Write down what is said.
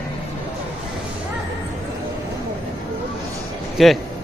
Ke.